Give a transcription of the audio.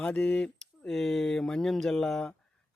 మాది ఈ మన్యం జిల్లా.